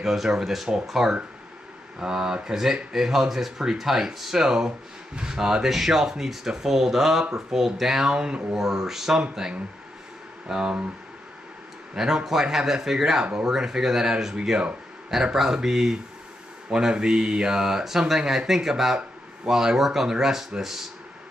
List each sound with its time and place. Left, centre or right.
0.0 s speech: centre
8.1 s speech: right
8.5 s speech: centre
10.5 s speech: right
12.0 s speech: centre